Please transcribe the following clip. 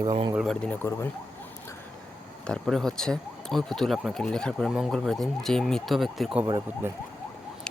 বা মঙ্গলবার দিনে করবেন। তারপরে হচ্ছে ওই পুতুল আপনাকে লেখার পরে মঙ্গলবার দিন যে মৃত ব্যক্তির কবরে পুঁতবেন।